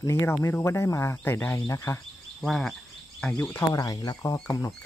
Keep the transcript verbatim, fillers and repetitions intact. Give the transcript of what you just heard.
นี้เราไม่รู้ว่าได้มาแต่ใดนะคะ ว่าอายุเท่าไหร่แล้วก็กำหนด